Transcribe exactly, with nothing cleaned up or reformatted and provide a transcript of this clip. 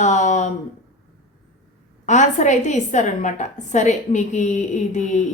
Answer అయితే ఇస్తారనమాట. సరే, మీకు ఇది.